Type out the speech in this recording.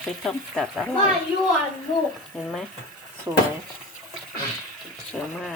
ไม่ต้องตัดอะไร เห็นไหม สวย สวยมาก